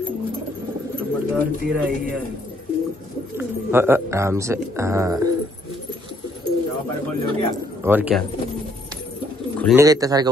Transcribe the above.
नंबरदार तेरा ही है। आराम से। हाँ और क्या खुलने का इतना सारे।